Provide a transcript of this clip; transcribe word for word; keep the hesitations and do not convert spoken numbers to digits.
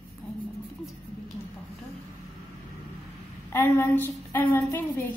And one pinch baking powder and one and one pinch baking.